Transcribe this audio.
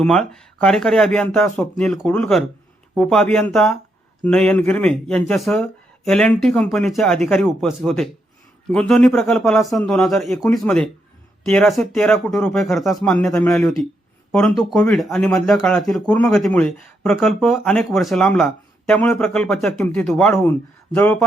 धुमाळ, कार्यकारी अभियंता स्वप्नील कोडुलकर, उपअभियंता नयन गिरमे यांच्यासह L&T कंपनीचे अधिकारी उपस्थित होते. गुंजवणी प्रकल्पाला सन 2019मध्ये 1313 कोटी रुपये खर्चास मान्यता मिळाली होती. परंतु कोविड आणि मधल्या काळातील कुर्मगतीमुळे प्रकल्प अनेक वर्ष लांबला. त्यामुळे प्रकल्पाच्या किमतीत वाढ होऊन जवळपास.